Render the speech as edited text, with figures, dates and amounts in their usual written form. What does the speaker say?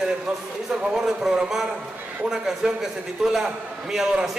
Nos hizo el favor de programar una canción que se titula Mi Adoración.